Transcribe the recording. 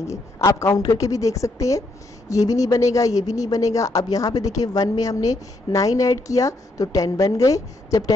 आप काउंट करके भी देख सकते हैं। ये भी नहीं बनेगा, ये भी नहीं बनेगा। अब यहाँ पे देखिए 1 में हमने 9 ऐड किया तो 10 बन गए। जब 10